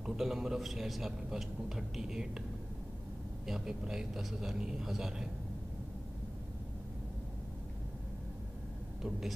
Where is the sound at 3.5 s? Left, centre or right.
Centre.